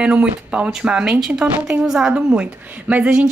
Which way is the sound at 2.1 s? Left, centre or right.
Right.